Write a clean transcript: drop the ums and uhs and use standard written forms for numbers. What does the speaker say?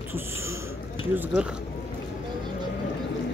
30, 140.